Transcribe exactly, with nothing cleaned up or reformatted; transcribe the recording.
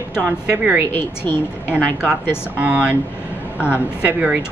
On February eighteenth, and I got this on um, February